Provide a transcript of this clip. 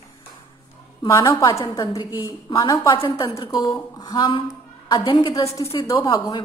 मानव पाचन तंत्र की। मानव पाचन तंत्र को हम अध्ययन की दृष्टि से दो भागों में